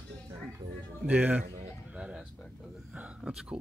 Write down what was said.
Yeah. That aspect of it. That's cool.